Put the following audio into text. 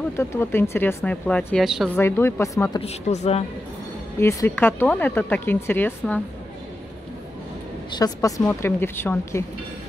Вот это вот интересное платье. Я сейчас зайду и посмотрю, что за... Если коттон, это так интересно. Сейчас посмотрим, девчонки.